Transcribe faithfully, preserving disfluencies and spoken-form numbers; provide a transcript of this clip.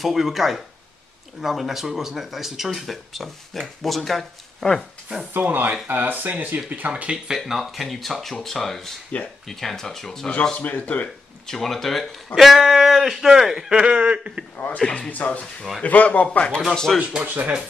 Thought we were gay. And I mean, that's what it was, and that, that's the truth of it. So, yeah, wasn't gay. Oh. Yeah. Thornite, uh, seeing as you've become a keep fit nut, can you touch your toes? Yeah. You can touch your toes. Would you like me to do it? Do you want to do it? Yeah, let's do it. All right, let's touch my toes. Right. If I hurt my back, can I sue? Watch, watch, watch the head.